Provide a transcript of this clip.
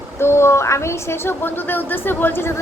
তো আমি সেই সব বন্ধুদের উদ্দেশ্যে বলছি, যাদের